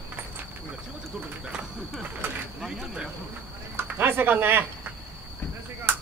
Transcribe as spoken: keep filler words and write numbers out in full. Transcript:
ナイスセカンドね。